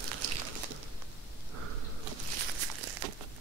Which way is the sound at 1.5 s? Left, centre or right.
Right.